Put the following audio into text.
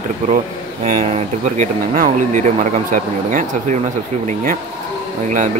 Tripper கேட்டிருந்தாங்கன்னா அவங்களுக்கு இந்த video மறக்காமல் ஷேர் பண்ணி விடுங்க. சப்ஸ்கிரைப் பண்ணால் சப்ஸ்கிரைப் பண்ணிங்க, ஓகேங்களா?